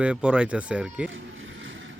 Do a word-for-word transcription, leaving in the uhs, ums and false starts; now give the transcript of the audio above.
পড়াইতেছে আর কি।